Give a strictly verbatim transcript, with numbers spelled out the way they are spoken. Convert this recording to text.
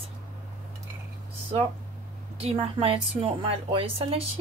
So, die machen wir jetzt nur mal äußerlich.